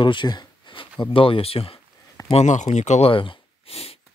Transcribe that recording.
Короче, отдал я все монаху Николаю.